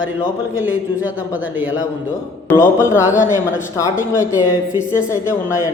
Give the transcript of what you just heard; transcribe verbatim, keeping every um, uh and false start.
మరి లోపలికి వెళ్ళి చూసేద్దాం పదండి ఎలా ఉందో. లోపల రాగానే మనకు స్టార్టింగ్ లో అయితే ఫిషెస్ అయితే ఉన్నాయండి.